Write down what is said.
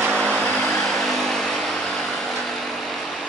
(no speech)